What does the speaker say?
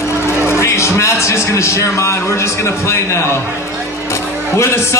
Reesh, Matt's just gonna share mine. We're just gonna play now. We're the